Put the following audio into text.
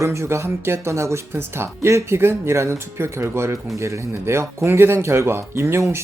여름휴가 함께 떠나고 싶은 스타 1pick은? 이라는 투표 결과를 공개를 했는데요. 공개된 결과 임영웅 씨.